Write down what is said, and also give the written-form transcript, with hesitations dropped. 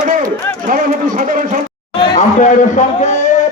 সভাপতি সাধারণ আম্পায়ারের সংকেত।